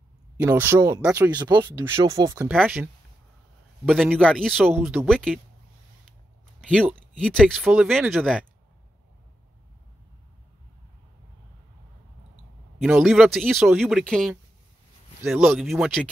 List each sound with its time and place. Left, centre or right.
0.4 s speech: centre
1.4 s speech: centre
6.7 s speech: centre
12.8 s speech: centre